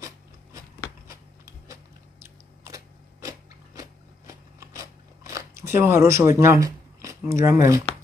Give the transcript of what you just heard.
Всем хорошего дня, друзья мои.